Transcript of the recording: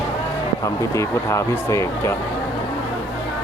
ทำพิธีพุทธาภิเษกจะ